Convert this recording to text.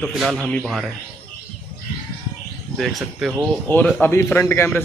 तो फिलहाल हम ही बाहर हैं, देख सकते हो। और अभी फ्रंट कैमरे।